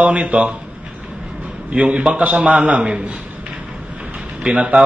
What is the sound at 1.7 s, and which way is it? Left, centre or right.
A man's voice, right.